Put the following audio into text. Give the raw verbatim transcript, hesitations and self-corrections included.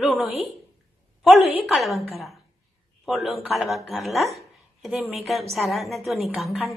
ලුණුයි පොළුයි කලවම් කරා. පොළුන් කලවම් කරලා ඉතින් මේක සැර නැතුව නිකන් කන්න.